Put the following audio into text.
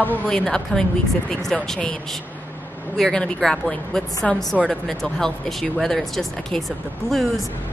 Probably in the upcoming weeks, if things don't change, we're going to be grappling with some sort of mental health issue, whether it's just a case of the blues.